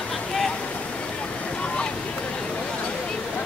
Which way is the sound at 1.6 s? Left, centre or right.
Left.